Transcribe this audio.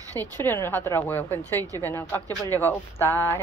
많이 출연을 하더라고요. 근데 저희 집에는 깍지벌레가 없다.